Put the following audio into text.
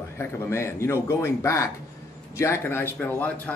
A heck of a man. You know, going back, Jack and I spent a lot of time.